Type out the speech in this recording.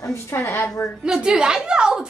I'm just trying to add words. No, dude, I do that all the